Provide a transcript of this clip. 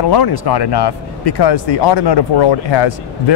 Alone is not enough because the automotive world has